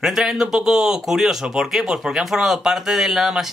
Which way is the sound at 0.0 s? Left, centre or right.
Centre.